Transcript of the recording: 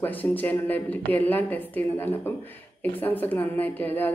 Question ചെയ്യാനുള്ള ability എല്ലാം test ചെയ്യുന്നതാണ്. അപ്പം എക്സാംസൊക്കെ നന്നായിട്ട് എഴുതുക.